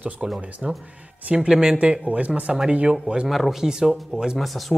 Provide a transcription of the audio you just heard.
Estos colores, ¿no? Simplemente o es más amarillo, o es más rojizo, o es más azul.